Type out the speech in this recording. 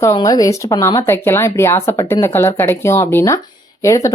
அவங்க வேஸ்ட் பண்ணாமல் தைக்கலாம். இப்படி ஆசைப்பட்டு இந்த கலர் கிடைக்கும் அப்படின்னா எடுத்துட்டு.